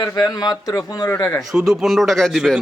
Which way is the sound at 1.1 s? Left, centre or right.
Left.